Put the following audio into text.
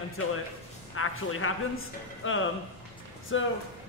Until it actually happens. So.